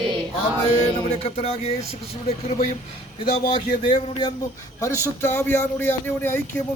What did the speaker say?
ஆமென். நம்முடைய கர்த்தராகிய இயேசு கிறிஸ்துவுடைய கிருபையும் பிதாவாகிய தேவனுடைய அன்பும் பரிசுத்த ஆவியானுடைய அந்யோன்ய ஐக்கியமும்.